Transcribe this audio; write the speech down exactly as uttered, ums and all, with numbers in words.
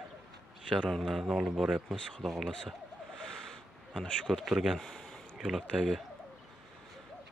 Jarayonlarni olib boryapmiz, xudo xohlasa. Mana shu ko'rib turgan yo'lakdagi.